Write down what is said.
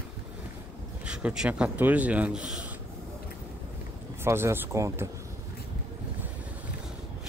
Acho que eu tinha 14 anos. Vou fazer as contas.